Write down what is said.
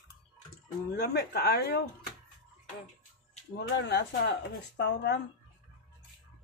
Lami kaayo. Mura na sa restaurant.